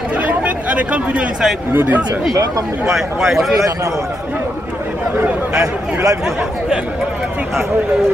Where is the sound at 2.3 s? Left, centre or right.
Right.